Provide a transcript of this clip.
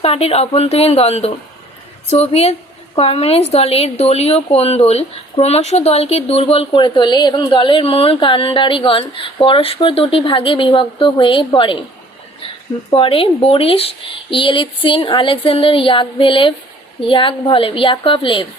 পার্টির অভ্যন্তরীণ দ্বন্দ্ব। সোভিয়েত কমিউনিস্ট দলের দলীয় কোন্দল ক্রমশ দলকে দুর্বল করে তোলে এবং দলের মূল কাণ্ডারিগণ পরস্পর দুটি ভাগে বিভক্ত হয়ে পড়ে। পরে Boris Yeltsin, Alexander Yakovlev.